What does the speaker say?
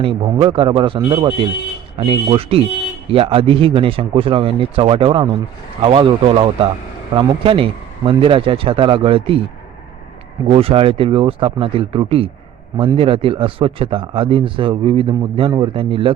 आणि भोंगळ कारभारासंदर्भातील अनेक गोष्टी या आधीही गणेश अंकुशराव यांनी चव्हाट्यावर आणून आवाज उठवला होता. प्रामुख्याने मंदिराच्या छताला गळती, गोशाळेतील व्यवस्थापनातील त्रुटी, मंदिरातील अस्वच्छता आदींसह विविध मुद्द्यांवर त्यांनी.